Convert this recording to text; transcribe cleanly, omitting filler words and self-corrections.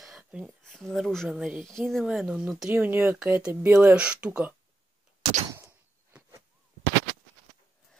Снаружи она резиновая, но внутри у нее какая-то белая штука.